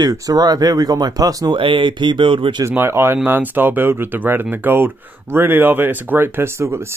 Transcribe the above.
So right up here we got my personal AAP build, which is my Iron Man style build with the red and the gold. Really love it. It's a great pistol. Got the